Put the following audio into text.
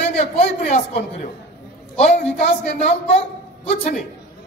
कोई प्रयास कौन करो और विकास के नाम पर कुछ नहीं।